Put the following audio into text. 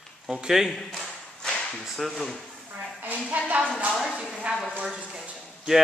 אוקיי, בסדר. Alright, I mean, $10,000, you could have a gorgeous kitchen.